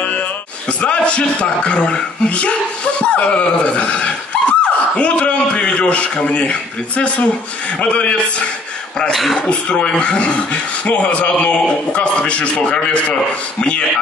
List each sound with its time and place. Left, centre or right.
0.7 s a man's voice: left
9.1 s speech: centre
9.5 s speech: left